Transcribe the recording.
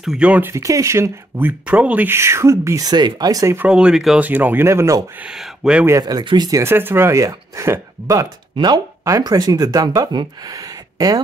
To your notification, we probably should be safe. I say probably because, you know, you never know where we have electricity, etc. Yeah. But now I'm pressing the done button and